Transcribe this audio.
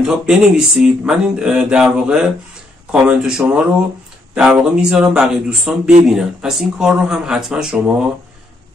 ها بنویسید. من این در واقع کامنت شما رو در واقع می‌ذارم بقیه دوستان ببینن. پس این کار رو هم حتما شما.